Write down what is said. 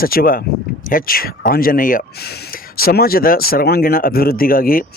ಸಚಿವ ಎಚ್. ಆಂಜನೇಯ. ಸಮಾಜದ ಸರ್ವಾಂಗೀಣ ಅಭಿವೃದ್ಧಿಗಾಗಿ.